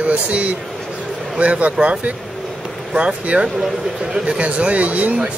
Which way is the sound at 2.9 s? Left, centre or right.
Right.